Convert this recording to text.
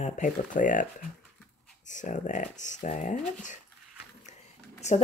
paper clip. So that's that. So